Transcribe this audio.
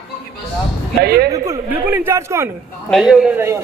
बिल्कुल बिल्कुल, इंचार्ज कौन है?